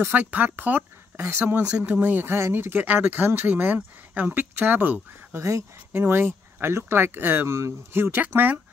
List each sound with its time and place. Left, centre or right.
0.0 s speech: right
2.3 s speech: right
5.3 s speech: right
5.9 s speech: right